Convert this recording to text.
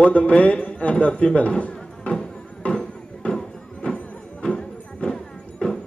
Both the men and the females.